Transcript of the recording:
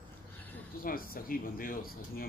تساں سخی بندے ہو، سخیاں۔